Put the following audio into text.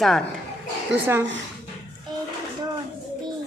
7. तू सांग. 1, 2, 3.